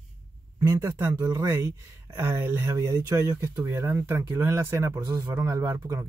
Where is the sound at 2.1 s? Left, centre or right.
Right.